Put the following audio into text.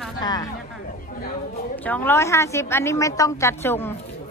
ค่ะ 250 อันนี้ไม่ต้องจัดส่ง